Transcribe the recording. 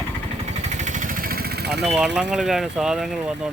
അന്ന് വള്ളങ്ങളിലാണ് സാധനങ്ങൾ.